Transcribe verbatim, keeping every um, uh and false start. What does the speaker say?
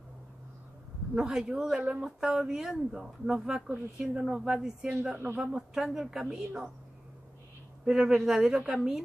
Nos ayuda, lo hemos estado viendo, nos va corrigiendo, nos va diciendo, nos va mostrando el camino. Pero el verdadero camino